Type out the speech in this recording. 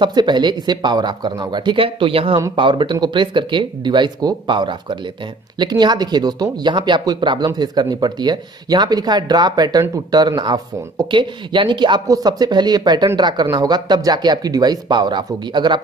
सबसे पहले इसे पावर ऑफ करना होगा, ठीक है। तो यहाँ हम पावर बटन को प्रेस करके डिवाइस को पावर ऑफ कर लेते हैं। लेकिन यहाँ देखिए दोस्तों, यहाँ पे आपको एक प्रॉब्लम फेस करनी पड़ती है। यहाँ पे लिखा है draw pattern to turn off phone, okay, यानी कि आपको सबसे पहले ये पैटर्न ड्रा करना होगा तब जाके आपकी device power of होगी। अगर आप